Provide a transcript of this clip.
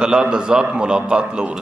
تعالی د ذات ملاقات لور.